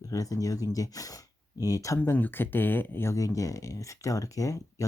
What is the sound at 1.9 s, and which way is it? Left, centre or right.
Speech, left.